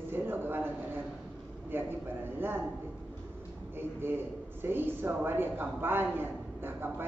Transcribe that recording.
Es lo que van a tener de aquí para adelante. Se hizo varias campañas, las campañas.